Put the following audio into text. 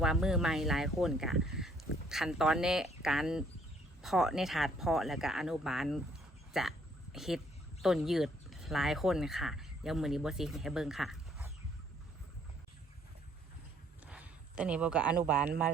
ว่ามือใหม่หลายคนกะ ขั้นตอนในการ เพาะในถาดเพาะแล้วก็อนุบาลจะเฮ็ดต้นยืดหลายคนค่ะ เดี๋ยวมื้อนี้โบสิให้เบิ่งค่ะ ตอนนี้โบก็อนุบาลมา